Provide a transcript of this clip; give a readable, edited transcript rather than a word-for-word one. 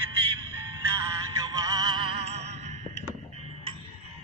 Itim na gawa.